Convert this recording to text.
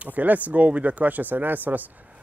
Okay, let's go with the questions and answers.